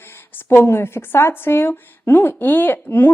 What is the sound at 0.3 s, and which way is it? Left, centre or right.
Speech, left.